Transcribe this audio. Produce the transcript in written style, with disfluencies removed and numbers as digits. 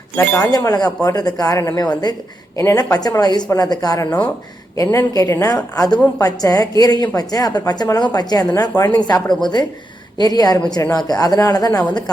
நான் காஞ்ச மிளகா போடுறதுக்கு காரணமே வந்து என்னென்னா, பச்சை மிளகா யூஸ் பண்ணாத காரணம் என்னன்னு கேட்டேன்னா, அதுவும் பச்சை, கீரையும் பச்சை, அப்புறம் பச்சை மிளகும் பச்சையாக இருந்ததுன்னா குழந்தைங்க சாப்பிடும்போது எரிய ஆரம்பிச்சிடும் நாக்கு. அதனால தான் நான் வந்து.